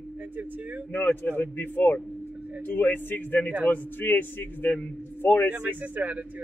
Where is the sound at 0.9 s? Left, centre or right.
Left.